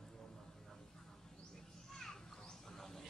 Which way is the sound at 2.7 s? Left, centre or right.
Centre.